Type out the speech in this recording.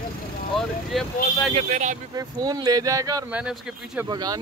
और ये बोल रहा है कि तेरा अभी कोई फ़ोन ले जाएगा और मैंने उसके पीछे भगाने।